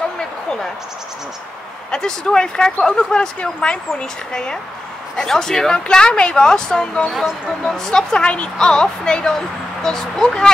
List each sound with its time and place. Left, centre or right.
0.2 s a sound: centre
1.9 s a woman's voice: centre
7.1 s speech: centre
7.6 s a woman's voice: centre